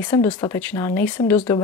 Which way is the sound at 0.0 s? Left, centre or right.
Centre.